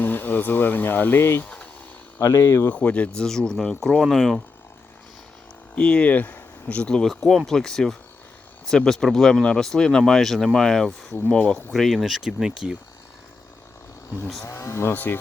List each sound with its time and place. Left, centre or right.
0.0 s speech: left
2.2 s speech: left
2.6 s speech: left
3.2 s speech: centre
5.7 s speech: centre
6.9 s speech: centre
11.7 s speech: centre
14.4 s speech: left
14.9 s speech: left